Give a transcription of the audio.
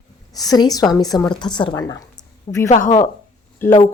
श्री स्वामी समर्थ सर्वांना. विवाह लवकर.